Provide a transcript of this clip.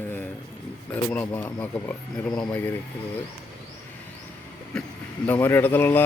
நிரூபணமாகி இருக்கிறது. இந்த மாதிரி இடத்துலலாம்.